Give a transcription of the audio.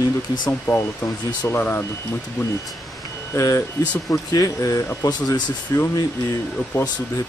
Lindo aqui em São Paulo, tá um dia ensolarado, muito bonito. Isso porque após fazer esse filme, e eu posso de repente